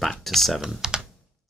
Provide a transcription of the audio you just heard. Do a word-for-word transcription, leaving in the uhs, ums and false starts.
Back to seven.